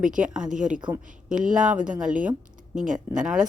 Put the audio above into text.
நம்பிக்கை அதிகரிக்கும். எல்லா விதங்கள்லையும் நீங்கள் இந்த நாளை.